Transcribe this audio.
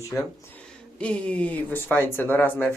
Wróciłem. I wyszwańce, no raz.